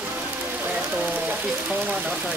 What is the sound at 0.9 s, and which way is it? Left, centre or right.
Speech, right.